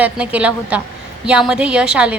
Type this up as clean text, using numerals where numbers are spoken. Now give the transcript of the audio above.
प्रयत्न केला होता. यामध्ये यश आले.